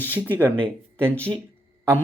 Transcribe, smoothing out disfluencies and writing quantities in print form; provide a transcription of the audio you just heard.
निश्चिती करणे, त्यांची.